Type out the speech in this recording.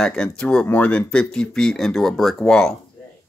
And threw it more than 50 feet into a brick wall.